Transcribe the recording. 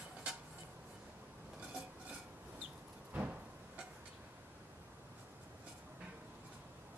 (no speech)